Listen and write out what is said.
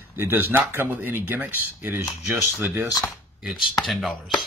It does not come with any gimmicks. It is just the disc. It's $10.